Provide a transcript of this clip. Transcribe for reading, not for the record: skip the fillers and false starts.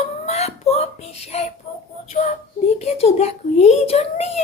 মা পপি সেই পুকু চপ দেখেছো? দেখো, এই জন্যই।